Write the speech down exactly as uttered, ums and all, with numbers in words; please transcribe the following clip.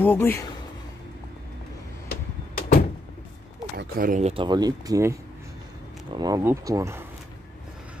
Fogo, hein? A caranga tava limpinha, hein? Tá maluco, mano.